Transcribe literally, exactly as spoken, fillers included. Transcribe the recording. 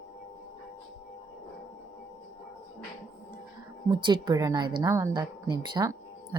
ಮುಚ್ಚಿಟ್ಬಿಡೋಣ ಇದನ್ನು ಒಂದು ಹತ್ತು ನಿಮಿಷ.